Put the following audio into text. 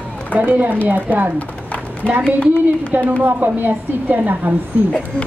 Badala ya 500, na mijini tutanunua kwa 650.